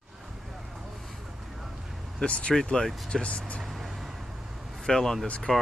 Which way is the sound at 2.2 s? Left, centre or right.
Left.